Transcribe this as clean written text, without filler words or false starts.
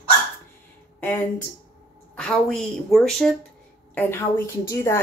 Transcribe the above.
And how we worship and how we can do that.